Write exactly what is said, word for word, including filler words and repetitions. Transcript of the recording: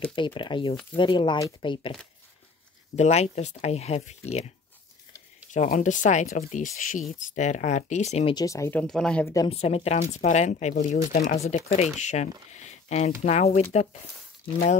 The paper I used, very light paper, the lightest I have here. So on the sides of these sheets there are these images. I don't wanna have them semi-transparent. I will use them as a decoration. And now with that